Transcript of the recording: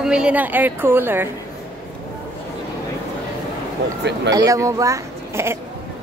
Bumili ng air cooler. Won't fit in my Alam mo ba? Eh,